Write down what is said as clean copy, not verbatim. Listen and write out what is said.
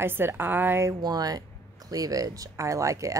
I said, I want cleavage. I like it.